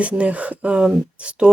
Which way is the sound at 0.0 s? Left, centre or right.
Right.